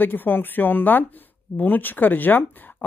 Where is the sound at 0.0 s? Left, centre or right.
Left.